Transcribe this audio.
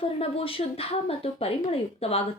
ವಾತಾವರಣವು ಶುದ್ಧ ಮತ್ತು ಪರಿಮಳಯುಕ್ತವಾಗುತ್ತದೆ.